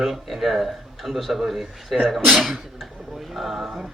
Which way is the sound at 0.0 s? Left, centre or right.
Centre.